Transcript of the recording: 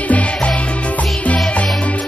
Me ven, si me ven.